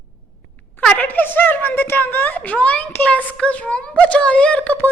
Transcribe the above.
Karate sir வந்துட்டாங்க. Drawing கிளாஸ்க்கு ரொம்ப ஜாலியா இருக்க.